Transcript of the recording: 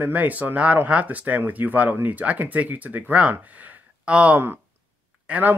MMA, so now I don't have to stand with you if I don't need to. I can take you to the ground. And I'm